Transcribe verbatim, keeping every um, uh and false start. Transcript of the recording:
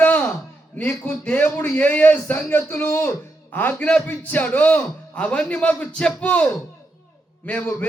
నీకు దేవుడు ఏ ఏ సంగతులు ఆజ్ఞాపించాడో అవన్నీ మాకు చెప్పు, మేము.